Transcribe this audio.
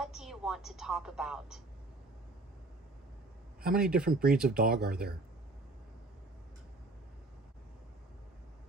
What do you want to talk about? How many different breeds of dog are there?